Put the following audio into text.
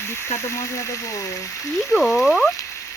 বিখ্যাত মশলা দেবো। কি গো?